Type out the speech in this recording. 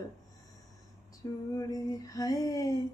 चूड़ी है।